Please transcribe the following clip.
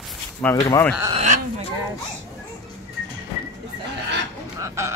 Mommy, look at mommy. Oh my gosh. Is that?